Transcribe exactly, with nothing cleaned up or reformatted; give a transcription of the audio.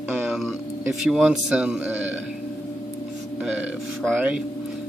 Um, if you want some uh, uh, fry.